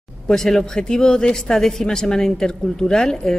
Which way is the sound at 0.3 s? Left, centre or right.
Centre.